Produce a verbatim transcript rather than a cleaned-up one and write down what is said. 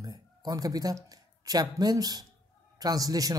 है। कौन का पिता? Chapman's translation.